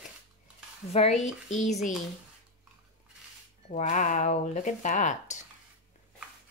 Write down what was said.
Very easy. Wow, look at that.